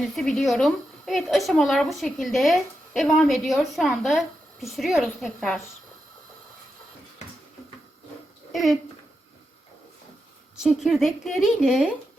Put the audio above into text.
Biliyorum. Evet, aşamalar bu şekilde devam ediyor. Şu anda pişiriyoruz tekrar. Evet. Çekirdekleriyle.